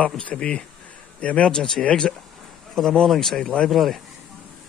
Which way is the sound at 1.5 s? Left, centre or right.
Centre.